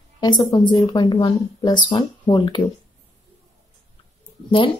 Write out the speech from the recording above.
S upon 0.1 plus 1 whole cube. Then